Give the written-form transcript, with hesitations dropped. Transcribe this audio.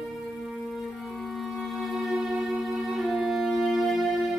(no speech)